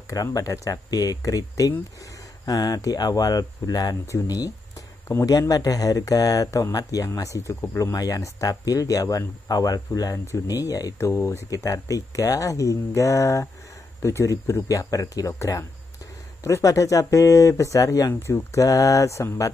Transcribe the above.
Gram pada cabai keriting di awal bulan Juni. Kemudian pada harga tomat yang masih cukup lumayan stabil di awal bulan Juni, yaitu sekitar 3 hingga Rp7.000 per kilogram. Terus pada cabai besar yang juga sempat